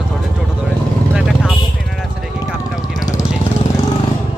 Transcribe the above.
টোটো ধরে। তো একটা কাপও কেনার আছে, দেখি কাপটাও কিনে নেবো সেই সুযোগে।